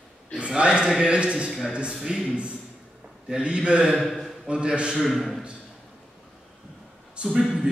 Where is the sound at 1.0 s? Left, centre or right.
Right.